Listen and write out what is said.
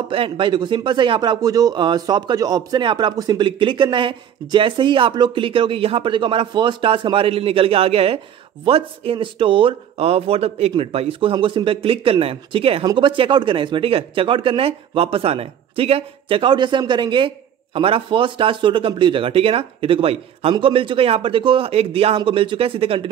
And भाई देखो simple सा यहाँ पर आपको जो शॉप का जो ऑप्शन है यहाँ पर आपको सिंपली क्लिक करना है। जैसे ही आप लोग क्लिक करोगे यहाँ पर देखो हमारा फर्स्ट टास्क हमारे लिए निकल के आ गया है, what's in store for the, एक मिनट भाई इसको हमको सिंपल क्लिक करना है, ठीक है। हमको बस चेकआउट करना है इसमें, ठीक है, चेकआउट करना है, वापस आना है, ठीक है। चेकआउट जैसे हम करेंगे हमारा first task total complete हो जाएगा, ठीक है ना। ये देखो भाई हमको मिल चुका है, यहाँ पर देखो एक दिया हमको मिल चुका है, सीधे कंटिन्यू।